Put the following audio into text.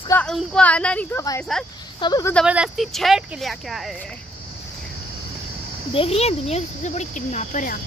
उनको आना नहीं था हमारे साथ, हम उनको ज़बरदस्ती छेड़ के ले आके आए हैं। देख रही हैं, दुनिया की सबसे बड़ी किडनैपर है।